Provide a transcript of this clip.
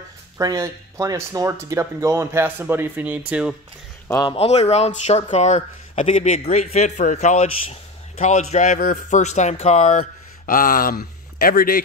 Plenty of snort to get up and go and pass somebody if you need to. All the way around, sharp car. I think it'd be a great fit for a college driver, first time car, everyday.